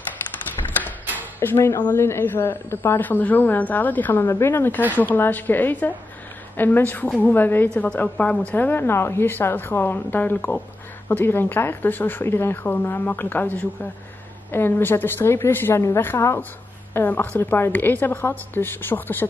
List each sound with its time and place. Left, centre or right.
1.4 s a woman's voice: left